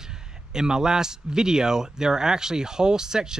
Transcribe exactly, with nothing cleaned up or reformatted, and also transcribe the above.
In my last video, there are actually whole sections.